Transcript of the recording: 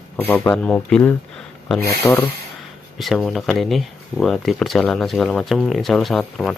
Pompa ban mobil, ban motor, bisa menggunakan ini buat di perjalanan segala macam, insya Allah sangat bermanfaat.